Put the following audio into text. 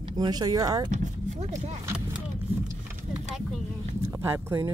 You want to show your art? Look at that. The pipe cleaner. A pipe cleaner.